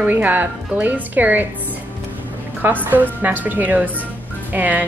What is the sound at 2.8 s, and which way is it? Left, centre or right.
Speech, right.